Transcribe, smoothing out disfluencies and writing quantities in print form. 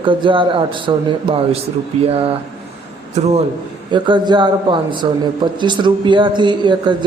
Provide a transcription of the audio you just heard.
1822 રૂપિયા. ધ્રોલ 1525 રૂપિયાથી એક.